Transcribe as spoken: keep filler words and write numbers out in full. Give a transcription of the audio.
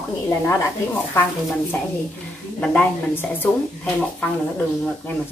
Có nghĩa là nó đã thiếu một phân thì mình sẽ gì? Mình đây mình sẽ xuống thêm một phân nữa, đường ngực này mình.